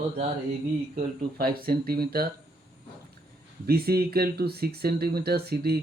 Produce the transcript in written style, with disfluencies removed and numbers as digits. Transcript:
যার AB equal to 5 centimetre, BC equal to 6 centimetre, CD.